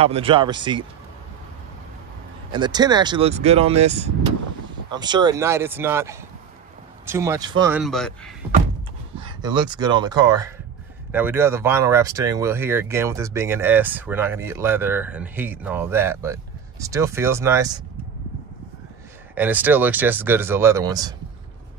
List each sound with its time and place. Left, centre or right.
0.0 s speech: centre
2.5 s speech: centre
9.2 s speech: centre
19.3 s speech: centre